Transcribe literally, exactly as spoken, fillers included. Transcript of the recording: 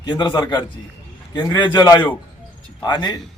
केंद्र सरकारची, केंद्रीय जल आयोग आणि.